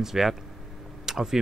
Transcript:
Wert. Auf jeden